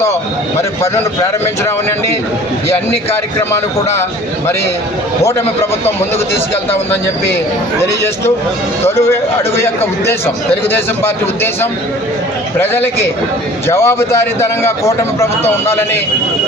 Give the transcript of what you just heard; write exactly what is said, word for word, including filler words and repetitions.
మరి పనులు ప్రారంభించడం అవనండి, ఈ అన్ని కార్యక్రమాలు కూడా మరి కూటమి ప్రభుత్వం ముందుకు తీసుకెళ్తా ఉందని చెప్పి తెలియజేస్తూ, తొలి అడుగు యొక్క ఉద్దేశం, తెలుగుదేశం పార్టీ ఉద్దేశం ప్రజలకి జవాబుదారీతనంగా కూటమి ప్రభుత్వం ఉండాలని.